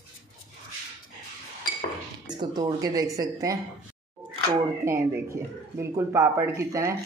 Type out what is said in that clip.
इसको तोड़ के देख सकते हैं, तोड़ते हैं, देखिए बिल्कुल पापड़ की तरह।